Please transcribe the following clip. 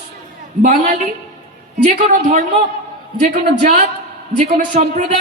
বাঙালি, যে কোনো ধর্ম, যে কোনো জাত, যে কোনো সম্প্রদায়।